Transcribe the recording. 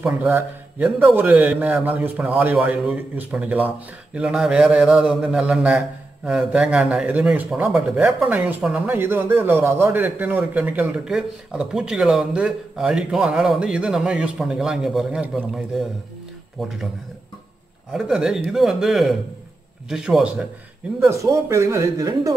பண்ணுற எந்த ஒரு எண்ணெயாக இருந்தாலும் யூஸ் பண்ணி, olive oil use பண்ணிக்கலாம். இல்லைனா வேறு ஏதாவது வந்து நல்லெண்ணெய், தேங்காய் எண்ணெய் எதுவுமே யூஸ் பண்ணலாம். பட் வேப்பெண்ணெய் யூஸ் பண்ணோம்னா இது வந்து இதில் ஒரு அசாடிரெக்டின்னு ஒரு கெமிக்கல் இருக்குது, அந்த பூச்சிகளை வந்து அழிக்கும். அதனால் வந்து இது நம்ம யூஸ் பண்ணிக்கலாம். இங்கே பாருங்கள், இப்போ நம்ம இதை போட்டுட்டோங்க. அது அடுத்தது இது வந்து டிஷ் வாஷு. இந்த சோப் எதுக்குன்னா இது ரெண்டு